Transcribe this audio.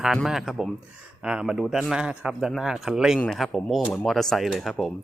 ทานมากครับผม มาดูด้านหน้าครับด้านหน้าคันเร่งนะครับผมโม่เหมือนมอเตอร์ไซค์เลยครับผม